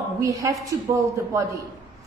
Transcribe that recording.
We have to build the body.